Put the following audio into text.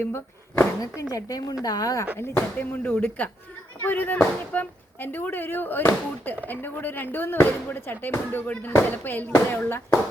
വരുമ്പം ഞങ്ങൾക്കും ചട്ടയും മുണ്ടാകാം, അല്ലെങ്കിൽ ചട്ടയും മുണ്ട് ഉടുക്കാം. അപ്പോൾ ഒരു ഇതെന്ന് ഇപ്പം എന്റെ കൂടെ ഒരു കൂട്ട്, എന്റെ കൂടെ 2-3 പേരും കൂടെ ചട്ടയും മുണ്ടും കൊടുത്തിന് ചിലപ്പോൾ എല്ലാം ഉള്ള.